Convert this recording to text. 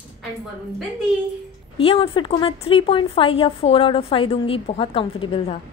And maroon bindi. ये outfit को मैं 3.5 या 4 आउट ऑफ 5 दूंगी, बहुत कंफर्टेबल था।